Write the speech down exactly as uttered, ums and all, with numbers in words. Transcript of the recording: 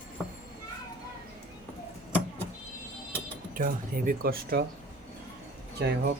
এটা হেভি কষ্ট, যাই হোক।